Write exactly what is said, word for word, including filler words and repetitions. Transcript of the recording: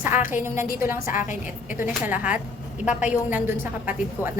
Sa akin, yung nandito lang sa akin, ito na siya lahat. Iba pa yung nandun sa kapatid ko at